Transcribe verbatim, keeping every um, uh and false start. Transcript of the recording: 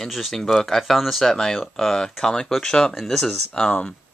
Interesting book. I found this at my uh, comic book shop, and this is um,